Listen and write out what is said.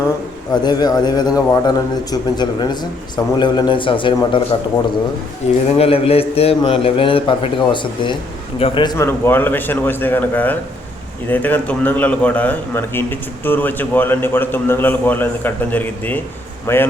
అదే విధంగా వాటర్ అనేది చూపించాలి ఫ్రెండ్స్. సమూహ లెవెల్ అనేది సన్సైడ్ మట్టాలు కట్టకూడదు. ఈ విధంగా లెవెల్ వేస్తే మన లెవెల్ అనేది పర్ఫెక్ట్గా వస్తుంది. ఇంకా ఫ్రెండ్స్, మనం గోడల విషయానికి వస్తే కనుక ఇదైతే కనుక 9 అంగుళాల గోడ. మనకి ఇంటి చుట్టూరు వచ్చే గోడలన్నీ కూడా 9 అంగుళాల గోడలు అనేది కట్టడం జరిగింది. మయా.